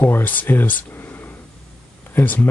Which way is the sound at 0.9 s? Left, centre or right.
Left.